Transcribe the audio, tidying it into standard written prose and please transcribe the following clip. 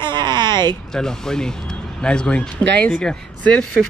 चलो कोई नहीं, nice going guys. ठीक है। सिर्फ।